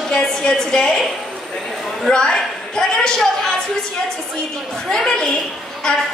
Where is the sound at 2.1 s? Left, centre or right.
Centre.